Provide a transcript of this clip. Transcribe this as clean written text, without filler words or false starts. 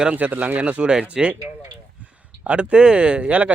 Gram சேர்த்துடலாங்க. எண்ணெய் சூடாயிடுச்சு. அடுத்து ஏலக்காய்.